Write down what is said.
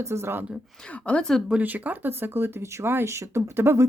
Це зрадою. Але це болюча карта, це коли ти відчуваєш, що тебе.